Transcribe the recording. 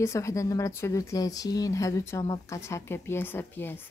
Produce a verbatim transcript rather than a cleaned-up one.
بياسه وحده النمرة تسعة وثلاثين. هادو تاهما بقات هكا بياسه بياسه.